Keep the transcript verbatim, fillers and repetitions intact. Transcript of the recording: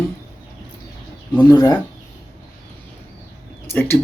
বন্ধুরা, একটি।